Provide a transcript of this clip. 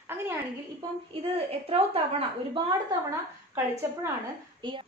അങ്ങനെയാണെങ്കിൽ ഇപ്പം ഇത് എത്രയോ തവണ, ഒരുപാട് തവണ കളിച്ചപ്പോഴാണ് ഈ